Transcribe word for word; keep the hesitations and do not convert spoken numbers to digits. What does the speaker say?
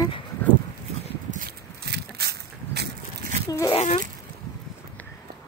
Yeah.